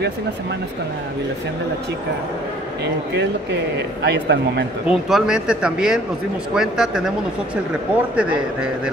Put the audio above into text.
Hace unas semanas con la violación de la chica, ¿qué es lo que hay hasta el momento? Puntualmente también nos dimos cuenta, tenemos nosotros el reporte de